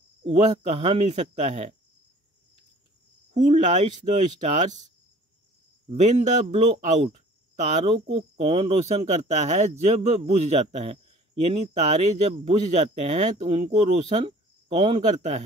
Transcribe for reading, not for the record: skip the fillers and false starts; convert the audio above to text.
वह कहाँ मिल सकता है? Who lights the stars when they blow out? तारों को कौन रोशन करता है जब बुझ जाता है? यानी तारे जब बुझ जाते हैं तो उनको रोशन कौन करता है?